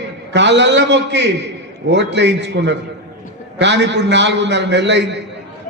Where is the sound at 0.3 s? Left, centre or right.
Right.